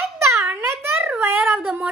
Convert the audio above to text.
The another wire of the